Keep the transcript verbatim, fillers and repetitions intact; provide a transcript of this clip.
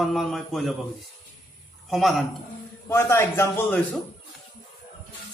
অকণমান মই কৈ ল'ব খুজিছোঁ সমাধান কি। মই এটা এক্সাম্পল লৈছোঁ।